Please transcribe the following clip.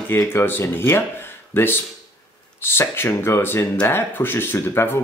Gear goes in here. This section goes in there, pushes through the bevel